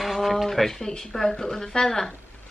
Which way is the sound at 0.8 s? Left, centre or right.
Centre.